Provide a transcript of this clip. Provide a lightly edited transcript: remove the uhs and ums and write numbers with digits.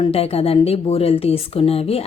ఉంటాయి కదండి బూరెలు తీసుకునేవి.